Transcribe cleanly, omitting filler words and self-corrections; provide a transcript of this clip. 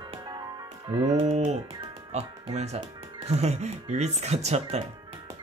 おー。あ、ごめんなさい。指使っちゃったよ。